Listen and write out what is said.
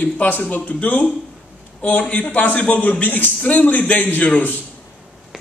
Impossible to do, or if possible, will be extremely dangerous.